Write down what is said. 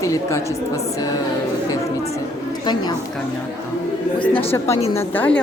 Качество з техніці. Ткання. Ткання, так. Ось наша пані Наталя.